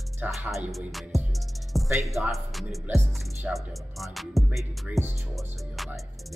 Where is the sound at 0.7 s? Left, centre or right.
Centre.